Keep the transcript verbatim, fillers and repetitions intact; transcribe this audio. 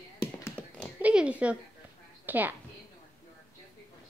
Look at this little cat.